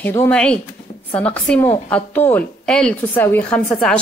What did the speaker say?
لاحظوا معي، سنقسم الطول L تساوي 15.